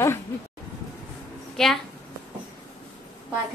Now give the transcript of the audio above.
ક્યાં?